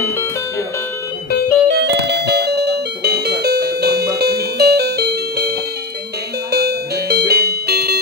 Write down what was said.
Iya. Coklat. Beng beng.